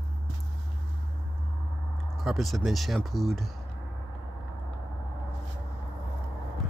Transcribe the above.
Carpets have been shampooed.